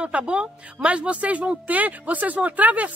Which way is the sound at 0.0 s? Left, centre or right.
Right.